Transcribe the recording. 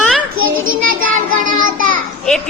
ખેજડીના ઝાડ ઘણા હતા.